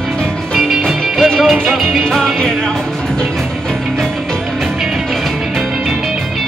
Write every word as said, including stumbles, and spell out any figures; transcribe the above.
Let's go some guitar here now.